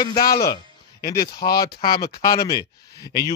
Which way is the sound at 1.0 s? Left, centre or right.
Left.